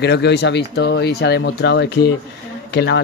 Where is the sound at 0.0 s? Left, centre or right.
Left.